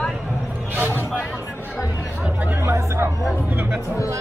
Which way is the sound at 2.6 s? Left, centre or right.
Right.